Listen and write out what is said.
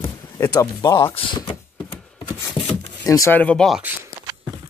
It's a box inside of a box.